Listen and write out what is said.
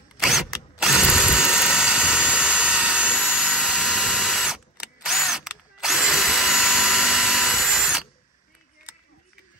(no speech)